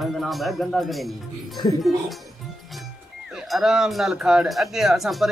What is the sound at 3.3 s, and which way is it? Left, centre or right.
Speech, centre.